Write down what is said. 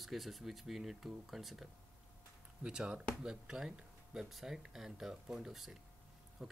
Cases which we need to consider, which are WebClient, website, and point of sale.